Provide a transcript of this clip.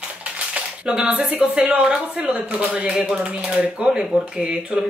Lo que no sé si cocerlo ahora o cocerlo después cuando llegue con los niños del cole, porque esto lo